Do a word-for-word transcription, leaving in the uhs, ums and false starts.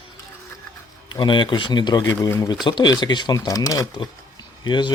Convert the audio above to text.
One jakoś niedrogie były. Mówię, co to jest? Jakieś fontanny? Od, od... Jezu,